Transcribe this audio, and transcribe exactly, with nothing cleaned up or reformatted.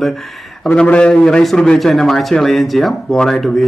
അപ്പോൾ നമ്മുടെ ഇറേസർ ഉപയോഗിച്ച് അതിനെ മായ്ച്ച് കളയുകയും ചെയ്യാം, ബോർഡായിട്ട് ഉപയോഗിച്ച്.